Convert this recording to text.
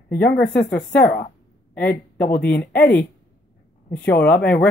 His younger sister Sarah, Ed Double D and Eddie showed up and